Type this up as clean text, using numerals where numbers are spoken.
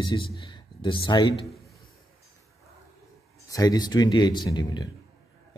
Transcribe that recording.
This is the side is 28 centimeter.